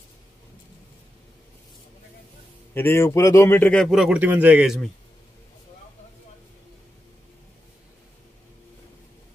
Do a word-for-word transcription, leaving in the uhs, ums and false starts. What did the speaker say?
ये देखिए पूरा दो मीटर का है, पूरा कुर्ती बन जाएगा इसमें।